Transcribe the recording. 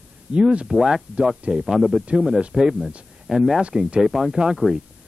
Use black duct tape on the bituminous pavements and masking tape on concrete.